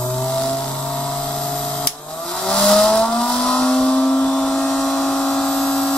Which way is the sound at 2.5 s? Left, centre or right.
Centre.